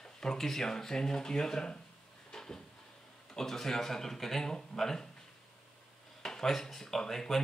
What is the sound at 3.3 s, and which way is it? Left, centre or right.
Speech, centre.